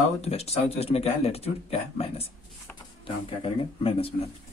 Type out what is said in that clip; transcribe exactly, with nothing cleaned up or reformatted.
South west, south west में क्या है, लेटीट्यूड क्या है, माइनस। तो हम क्या करेंगे, माइनस बना देंगे।